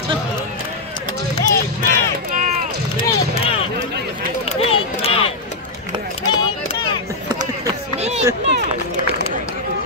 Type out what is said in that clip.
Big Mac! Big Mac! Big Mac! Big Mac! Big Mac!